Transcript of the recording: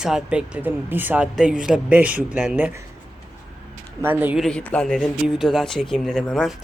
Saat bekledim. Bir saatte %5 yüklendi. Ben de yürü git lan dedim. Bir video daha çekeyim dedim hemen.